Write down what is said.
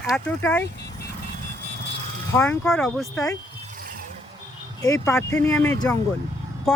এতটাই ভয়ঙ্কর অবস্থায় এই পার্থেনিয়ামের জঙ্গল।